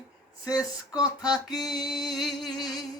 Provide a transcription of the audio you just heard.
শেষ কথা কি?